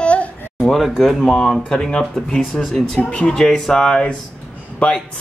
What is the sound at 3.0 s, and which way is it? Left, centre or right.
Speech, left.